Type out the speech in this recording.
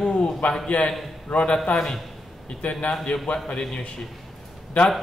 Bahagian raw data ni kita nak dia buat pada new sheet. Data.